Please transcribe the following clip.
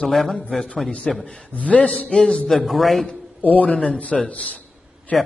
11, verse 27. This is the great ordinances.